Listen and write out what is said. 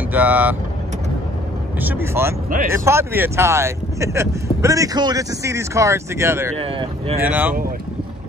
And it should be fun. Nice. It'd probably be a tie, but it'd be cool just to see these cars together. Yeah, you know? Absolutely.